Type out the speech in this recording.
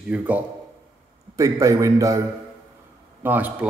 You've got big bay window, nice